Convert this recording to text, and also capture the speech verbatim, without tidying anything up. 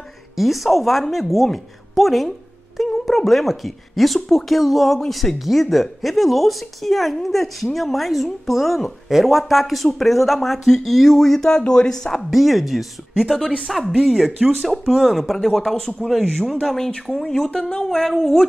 E salvar o Megumi. Porém, tem um problema aqui. Isso porque logo em seguida revelou-se que ainda tinha mais um plano. Era o ataque surpresa da Maki e o Itadori sabia disso. Itadori sabia que o seu plano para derrotar o Sukuna juntamente com o Yuta não era o último.